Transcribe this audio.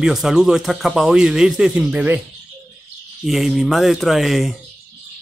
Saludo, esta escapa hoy de irse sin beber. Y mi madre trae.